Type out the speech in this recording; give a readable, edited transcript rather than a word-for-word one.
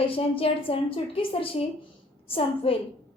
पैशांची अडचण चुटकीसरशी संपवेल.